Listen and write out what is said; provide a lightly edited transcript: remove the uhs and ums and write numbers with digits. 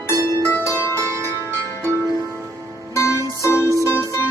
Mi, sol, sol, si.